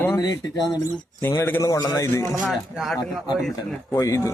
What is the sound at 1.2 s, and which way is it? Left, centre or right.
Speech, left.